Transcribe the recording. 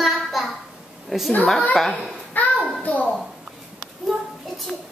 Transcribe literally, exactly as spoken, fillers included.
Mapa. Es un mapa. Auto. No, es.